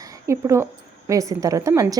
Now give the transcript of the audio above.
ఇప్పుడు వేసిన తర్వాత మంచిగా.